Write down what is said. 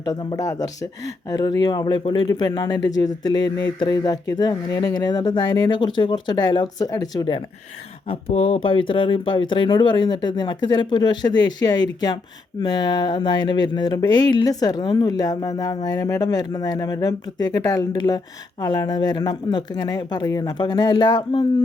കേട്ടോ നമ്മുടെ ആദർശ്. അറിയോ, അവളെ പോലെ ഒരു പെണ്ണാണ് എന്റെ ജീവിതത്തിൽ എന്നെ ഇത്ര ഇതാക്കിയത്, അങ്ങനെയാണ് ഇങ്ങനെയാണെന്ന് പറഞ്ഞിട്ട് നയനേനെ കുറിച്ച് കുറച്ച് ഡയലോഗ്സ് അടിച്ചു വിടുകയാണ്. അപ്പോൾ പവിത്രയോട് പറയുന്നിട്ട് നിനക്ക് ചിലപ്പോൾ ഒരു പക്ഷേ ദേഷ്യമായിരിക്കാം നയന വരുന്നത് പറയുമ്പോൾ, ഏയ് ഇല്ല സാർ ഒന്നുമില്ല, നയന മേഡം വരണം, നയന മേഡം പ്രത്യേക ടാലൻറ്റുള്ള ആളാണ്, വരണം എന്നൊക്കെ ഇങ്ങനെ പറയുകയാണ്. അപ്പോൾ അങ്ങനെ എല്ലാ.